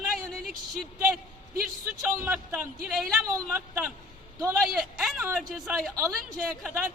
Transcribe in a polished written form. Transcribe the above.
Yönelik şiddet bir suç olmaktan, bir eylem olmaktan dolayı en ağır cezayı alıncaya kadar.